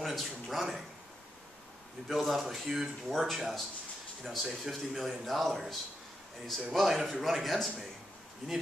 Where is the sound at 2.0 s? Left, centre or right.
Centre.